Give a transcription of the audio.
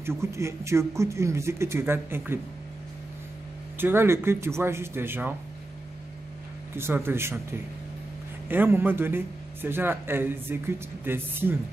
Tu écoutes une musique et tu regardes un clip. Tu regardes le clip, tu vois juste des gens qui sont en train de chanter. Et à un moment donné, ces gens-là exécutent des signes.